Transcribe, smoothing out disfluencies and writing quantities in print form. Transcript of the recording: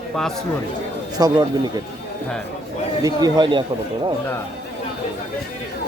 5 মণ। সব রড মিনিকেট? হ্যাঁ। বিক্রি হয়নি এখনো তো, না? না।